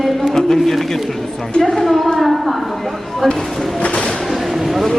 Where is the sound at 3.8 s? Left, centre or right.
Left.